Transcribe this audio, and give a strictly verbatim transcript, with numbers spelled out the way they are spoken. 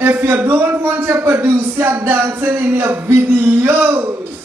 If you don't want your producer dancing in your videos.